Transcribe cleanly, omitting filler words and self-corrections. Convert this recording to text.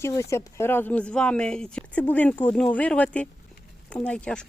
Хотілося б разом з вами цю цибулинку одну вирвати. Вона й тяжко.